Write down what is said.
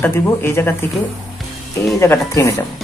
দিব, এই জায়গা থেকে এই জায়গাটা থেমে যাব।